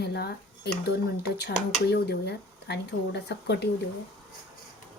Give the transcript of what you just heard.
ह्याला 1-2 मिनटं छान उकळी येऊ देऊयात आणि थोडासा कट येऊ देऊया.